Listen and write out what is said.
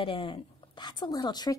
In. That's a little tricky.